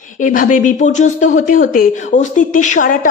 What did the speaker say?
এভাবে বিপর্যস্ত হতে হতে অস্তিত্বের সারাটা।